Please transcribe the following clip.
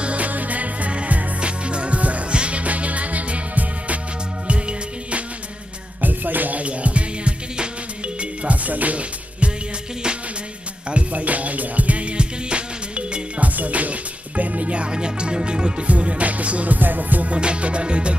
Alpha Yaya Fasalyo, Alpha Yaya Fasalyo. Benn, ñaar, ñett, ñu ngi wuti fu ñu nekk, sunu feebar fu mu nekk da ngay dëgg.